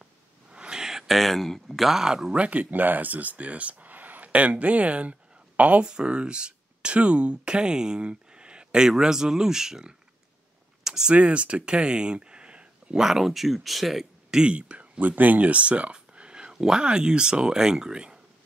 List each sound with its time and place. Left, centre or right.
0.5 s a sound: centre
2.3 s speech: right
5.9 s speech: centre
10.8 s a sound: centre
11.1 s speech: right; by 14.4 s centre
14.4 s speech: right